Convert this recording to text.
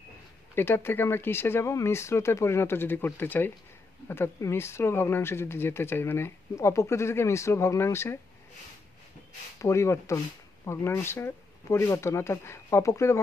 এটার থেকে আমরা কিসে যাব? মিশ্রতে পরিণত যদি করতে চাই, অর্থাৎ মিশ্র ভগ্নাংশে যদি যেতে চাই, মানে অপকৃত থেকে মিশ্র ভগ্নাংশে পরিবর্তন, ভগ্নাংশে পরিবর্তন, অর্থাৎ অপকৃত।